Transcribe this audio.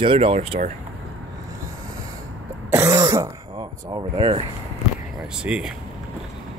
The other dollar store. Oh, it's all over there. I see.